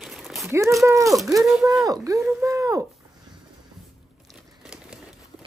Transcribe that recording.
Get him out, get him out, get him out.